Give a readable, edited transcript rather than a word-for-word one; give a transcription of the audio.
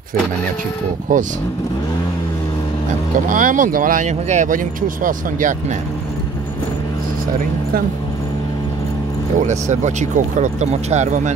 Fölmenni a csikókhoz. Nem tudom, mondom a lányok, hogy el vagyunk csúszva, azt mondják nem. Szerintem jó lesz ebbe a csikókkal ott a mocsárba menni.